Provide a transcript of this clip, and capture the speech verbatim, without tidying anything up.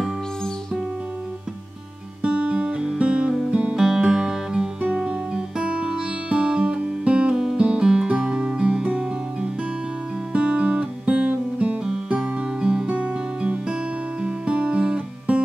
(no speech)